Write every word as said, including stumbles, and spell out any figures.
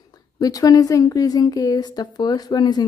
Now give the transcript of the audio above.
Which one is the increasing case? The first one is